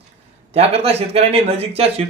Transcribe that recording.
त्याकरता शेतकऱ्यांनी नजीकच्या.